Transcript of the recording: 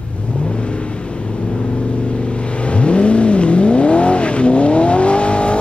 (no speech)